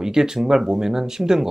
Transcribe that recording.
이게 정말 몸에는 힘든 거.